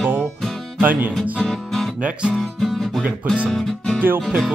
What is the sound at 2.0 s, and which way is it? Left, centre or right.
Speech, right.